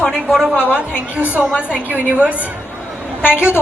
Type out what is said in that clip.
অনেক বড় বাবা। Thank you so much, thank you universe, thank you.